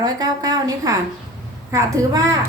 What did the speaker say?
199 นี้ค่ะ ค่ะถือว่า